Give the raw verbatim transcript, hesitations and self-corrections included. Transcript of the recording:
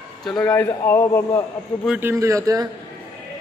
चलो गाइस आओ अब हम आपको पूरी टीम दिखाते हैं।